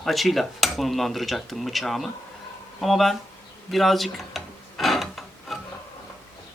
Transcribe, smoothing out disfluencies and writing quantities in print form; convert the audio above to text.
Açıyla konumlandıracaktım bıçağımı. Ama ben birazcık